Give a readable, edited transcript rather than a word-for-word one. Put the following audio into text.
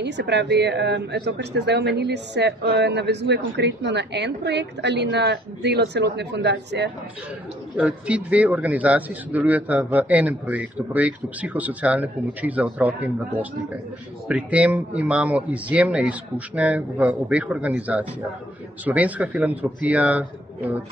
Se pravi, to, kar ste zdaj omenili, se navezuje konkretno na en projekt ali na delo celotne fundacije? Ti dve organizaciji sodelujeta v enem projektu, projektu psihosocialne pomoči za otroke in mladostnike. Pri tem imamo izjemne izkušnje v obeh organizacijah. Slovenska filantropija.